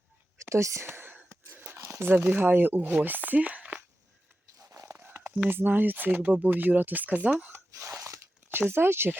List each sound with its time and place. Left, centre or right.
0.5 s speech: right
0.9 s whispering: right
1.5 s speech: right
4.5 s a sound: right
4.9 s a sound: right
5.5 s speech: right
7.9 s crunch: right
8.5 s speech: right